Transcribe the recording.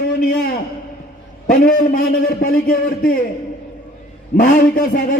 या पनवेल महानगरपालिकेवरती महाविकास आघाडी.